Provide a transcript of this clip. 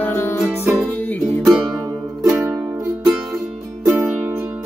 Our table.